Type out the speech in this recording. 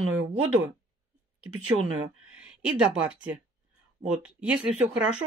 Воду кипяченую и добавьте. Вот, если все хорошо,